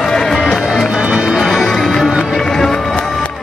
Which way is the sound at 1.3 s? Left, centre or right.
Centre.